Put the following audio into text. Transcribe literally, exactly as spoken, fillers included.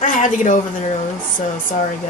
I had to get over there, so sorry guys.